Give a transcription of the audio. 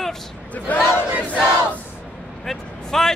Develop themselves. And fight.